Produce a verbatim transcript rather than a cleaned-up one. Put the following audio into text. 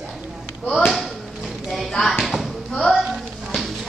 Good. Stand. Good.